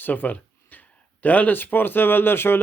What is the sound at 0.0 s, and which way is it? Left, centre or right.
Speech, left.